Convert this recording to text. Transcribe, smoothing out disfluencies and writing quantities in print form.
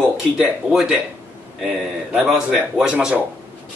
を聞いて覚えて、ライブハウスでお会いしましょう。